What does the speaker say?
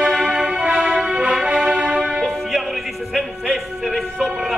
Possiamo resistere senza essere sopra.